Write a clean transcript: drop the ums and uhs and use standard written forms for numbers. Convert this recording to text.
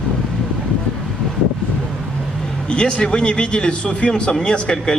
Если вы не виделись с уфимцем несколько